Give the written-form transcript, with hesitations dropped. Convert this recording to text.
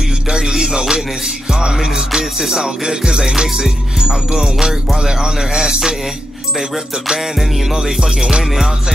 You dirty, leave no witness. I'm in this bitch, it sound good cause they mix it. I'm doing work while they're on their ass sitting. They rip the band and you know they fucking winning.